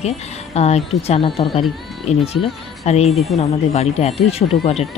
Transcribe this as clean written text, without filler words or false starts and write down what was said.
একটু চানার তরকারি এনেছিল। আর এই দেখুন আমাদের বাড়িটা এতই ছোটো কোয়ার্টারটা।